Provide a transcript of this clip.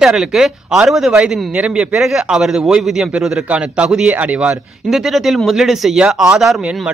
60 வயது நிரம்பிய பிறகு அவரது ஓய்வூதியம் பெறுவதற்கான தகுதியை அடைவார். இந்த திட்டத்தில் முதலீடு செய்ய ஆதார் எண்.